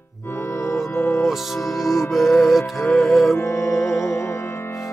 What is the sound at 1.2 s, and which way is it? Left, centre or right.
Music, centre.